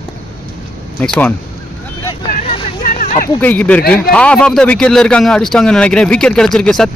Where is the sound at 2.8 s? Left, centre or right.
Left.